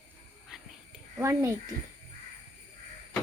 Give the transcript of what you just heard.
180.